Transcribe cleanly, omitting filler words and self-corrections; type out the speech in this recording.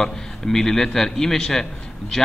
میلی لیتر ای می‌شه.